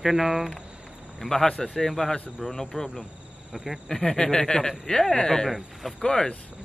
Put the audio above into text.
Channel. In Bahasa, say in Bahasa, bro, no problem. Okay. Indonesia. Yeah, No problem. Of course.